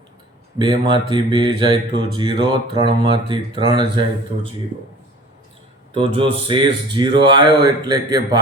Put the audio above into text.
બેમાંથી બે જાય તો 0, ત્રણમાંથી ત્રણ જાય તો 0. તો જો શેષ 0 આવ્યો એટલે કે.